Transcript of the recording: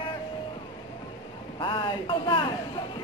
Hi.